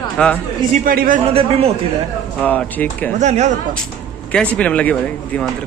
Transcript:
हाँ। इसी पैड़ी वैष्णो देवी में होती है। हाँ ठीक है। मजा नहीं आता। कैसी फिल्म लगी भाई दीवान?